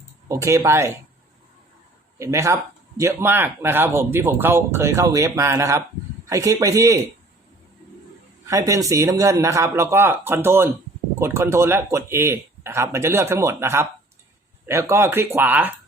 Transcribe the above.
โอเคไป เห็นไหมครับ เยอะมากนะครับ ผมที่ผมเคยเข้าเว็บมานะครับ ให้คลิกไปที่ ให้เป็นสีน้ำเงินนะครับ แล้วก็ Control กด Control และกด A นะครับ มันจะเลือกทั้งหมดนะครับ แล้วก็คลิกขวา